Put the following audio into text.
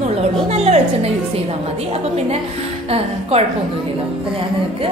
ഉള്ളൂ. നല്ല വെളിച്ചെണ്ണ യൂസ് ചെയ്താൽ മതി. അപ്പോൾ പിന്നെ കുഴപ്പമൊന്നുമില്ലല്ലോ. അപ്പോൾ ഞാൻ നിങ്ങൾക്ക്